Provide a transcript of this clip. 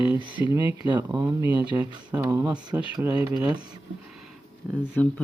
Silmekle olmayacaksa, olmazsa şurayı biraz zımpara.